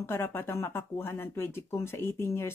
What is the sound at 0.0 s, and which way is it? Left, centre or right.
Speech, left.